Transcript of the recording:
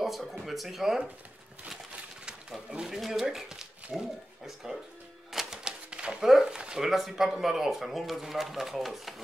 Da gucken wir jetzt nicht rein. Das Alu-Ding hier weg. Eiskalt. Pappe. Aber wir lassen die Pappe mal drauf, dann holen wir so nach und nach raus.